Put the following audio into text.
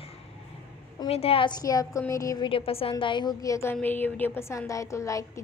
उम्मीद है आज की आपको मेरी ये वीडियो पसंद आई होगी। अगर मेरी ये वीडियो पसंद आए तो लाइक।